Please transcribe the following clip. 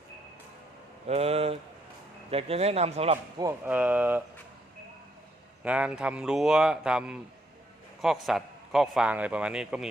เออ อยากจะแนะนำสำหรับพวก งานทำรั้วทำ คอกสัตว์คอกฟางอะไรประมาณนี้ก็มี